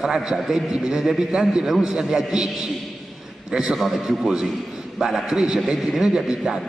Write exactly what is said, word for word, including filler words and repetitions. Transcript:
Francia ha venti milioni di abitanti, la Russia ne ha dieci. Adesso non è più così, ma la crescita, venti milioni di abitanti.